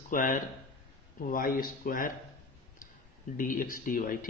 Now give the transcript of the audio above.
Square y square dx dy।